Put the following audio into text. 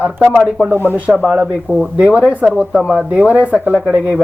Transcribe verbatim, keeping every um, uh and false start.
ಅರ್ಥ ಮಾಡಿಕೊಂಡು ಮನುಷ್ಯ ಬಾಳಬೇಕು. ದೇವರೇ ಸರ್ವೋತ್ತಮ, ದೇವರೇ ಸಕಲ ಕಡೆಗೆ.